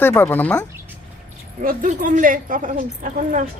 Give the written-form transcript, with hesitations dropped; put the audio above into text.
পারবো না মা। রোদ্দুর কমলে তখন, এখন না।